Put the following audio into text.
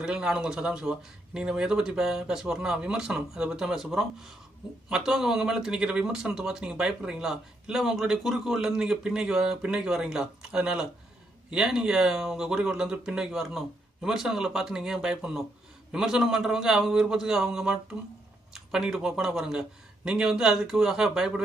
நான் உங்கள் சதாம் சிவா. இன்றைக்கி நம்ம எதை பற்றி பேச போகிறோம்னா விமர்சனம், அதை பற்றி தான் பேச போகிறோம். மற்றவங்க உங்கள் மேலே திணிக்கிற விமர்சனத்தை பார்த்து நீங்கள் பயப்படுறீங்களா, இல்லை உங்களுடைய குறிக்கோள்லேருந்து நீங்கள் பின்னோக்கி வர்றீங்களா? அதனால் ஏன் நீங்கள் உங்கள் குறிக்கோள்லேருந்து பின்னோக்கி வரணும்? விமர்சனங்களை பார்த்து நீங்கள் ஏன் பயப்படணும்? விமர்சனம் பண்ணுறவங்க அவங்க விருப்பத்துக்கு அவங்க மட்டும் பண்ணிக்கிட்டு போனால் பாருங்கள். நீங்கள் வந்து அதுக்காக பயப்படவே.